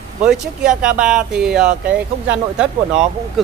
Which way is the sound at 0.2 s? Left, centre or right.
Centre.